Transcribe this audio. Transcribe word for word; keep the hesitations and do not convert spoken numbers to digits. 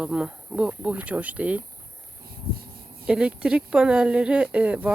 Mu? Bu, bu hiç hoş değil. Elektrik panelleri e, var.